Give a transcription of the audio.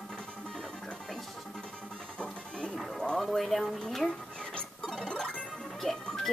Hello, jerkface. And you can go all the way down here. Get.